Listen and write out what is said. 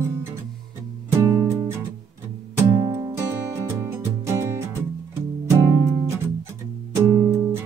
(no speech)